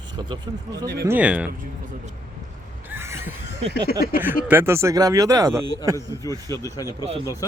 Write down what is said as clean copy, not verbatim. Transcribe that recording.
Przeszkadza w czymś może? Nie. Ten to se gra mi od rana. Ale znudziło ci się oddychanie prostym nosem?